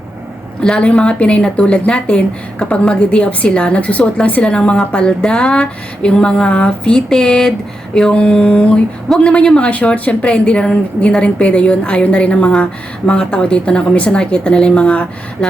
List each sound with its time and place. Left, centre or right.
0.6 s a woman's voice: centre